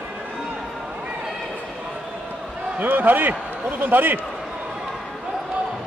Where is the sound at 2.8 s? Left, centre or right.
Right.